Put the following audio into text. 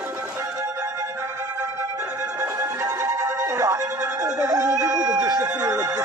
Он, наверное, не буду дешифрировать.